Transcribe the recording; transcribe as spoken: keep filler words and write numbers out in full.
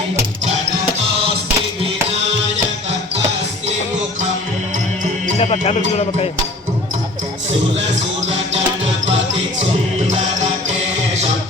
ಪ್ರಣತೋಸ್ಮಿ ವಿನಾಯಕ ಹಸ್ತಿಮುಖಂ. ಇಲ್ಲಪ್ಪ, ಕ್ಯಾಮ್ರಾ ಕೈ. ಸುರಸುರ ಗಣಪತಿ ಸುಂದರಕೇಶಂ.